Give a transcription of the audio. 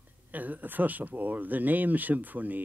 First of all, the name symphony.